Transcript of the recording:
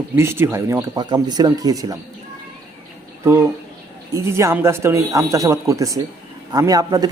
মিষ্টি হয়। উনি আমাকে পাকা আম দিয়েছিলাম, খেয়েছিলাম। তো এই যে আম গাছটা উনি আম চাষাবাদ করতেছে, আমি আপনাদের।